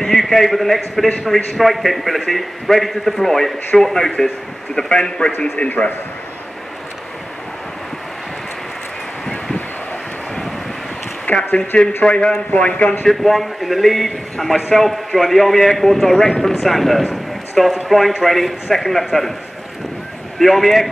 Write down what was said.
The UK with an expeditionary strike capability ready to deploy at short notice to defend Britain's interests. Captain Jim Trahern flying Gunship 1 in the lead, and myself joined the Army Air Corps direct from Sandhurst. Started flying training second lieutenant. The Army Air